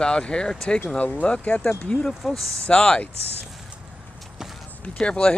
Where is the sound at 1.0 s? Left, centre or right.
Left.